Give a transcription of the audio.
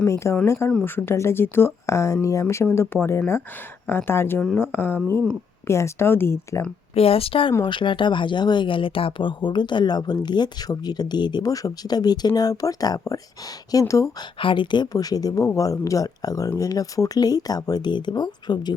এই কারণে, কারণ মুসুর ডালটা যেহেতু নিরামিষের মধ্যে পড়ে না, তার জন্য আমি পেঁয়াজটাও দিয়ে দিলাম। পেঁয়াজটা আর মশলাটা ভাজা হয়ে গেলে তারপর হলুদ আর লবণ দিয়ে সবজিটা দিয়ে দেবো। সবজিটা ভেজে নেওয়ার পর তারপরে কিন্তু হাঁড়িতে বসিয়ে দেবো গরম জল। আর গরম জলটা ফুটলেই তারপরে দিয়ে দেবো সবজি।